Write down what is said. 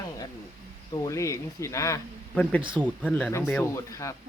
อันตัวเลขจั่งซี้นะ เพิ่นเป็นสูตรเพิ่นเหรอน้องเบล เป็นสูตรครับ